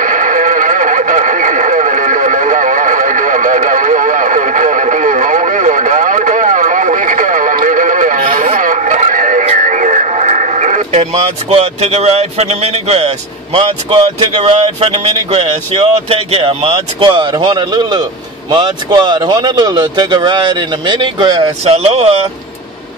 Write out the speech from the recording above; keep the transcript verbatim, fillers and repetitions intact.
Seven, uh, sixty-seven in there, man. Got rough right there, man. Got real rough. eight seventeen, Mobile, downtown, Long Beach, Cal. I'm reading the mail. Aloha. And Mod Squad took a ride from the mini grass. Mod Squad took a ride from the mini grass. You all take care. Mod Squad, Honolulu. Mod Squad, Honolulu took a ride in the mini grass. Aloha.